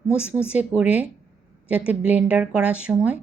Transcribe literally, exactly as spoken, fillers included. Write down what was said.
মুচমুচে করে, যাতে ব্লেন্ডার করার সময়।